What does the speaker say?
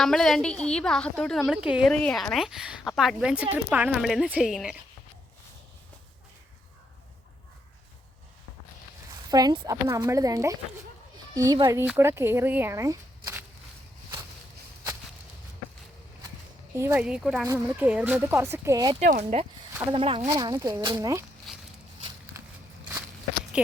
നമ്മൾ വേണ്ടി ഈ ഭാഗത്തോട്ട് നമ്മൾ കയറുകയാണ്. അപ്പോൾ അഡ്വഞ്ചർ ട്രിപ്പാണ് നമ്മളിന്ന് ചെയ്യുന്നത് ഫ്രണ്ട്സ്. അപ്പോൾ നമ്മൾ വേണ്ട ഈ വഴി കൂടെ കയറുകയാണ്. ഈ വഴി കൂടാണ് നമ്മൾ കയറുന്നത്. കുറച്ച് കയറ്റമുണ്ട്. അപ്പോൾ നമ്മൾ അങ്ങനെയാണ് കയറുന്നത്.